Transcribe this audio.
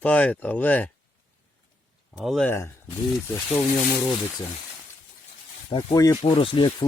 Тає, але, дивіться, що в ньому робиться. Такої порослі, як.